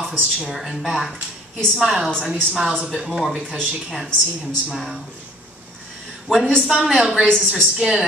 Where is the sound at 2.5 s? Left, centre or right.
Centre.